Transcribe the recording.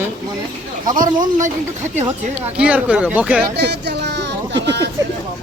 মানে খাবার মন নাই, কিন্তু খাইতে হচ্ছে। কি আর করবে বকে।